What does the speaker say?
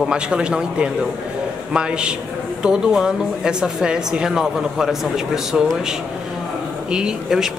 Por mais que elas não entendam. Mas todo ano essa fé se renova no coração das pessoas e eu